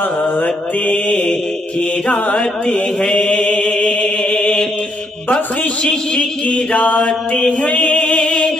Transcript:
की रात है, बख्शिश की रात है।